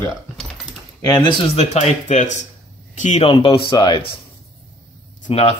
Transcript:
And this is the type that's keyed on both sides. It's not